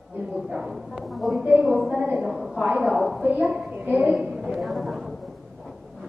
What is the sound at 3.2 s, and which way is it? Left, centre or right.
Speech, centre.